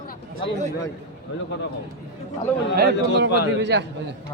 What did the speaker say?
ভালো ভাই। 15 দিবে যা।